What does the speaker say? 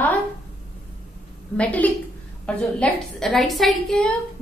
Are metallic और जो left right side के हैं।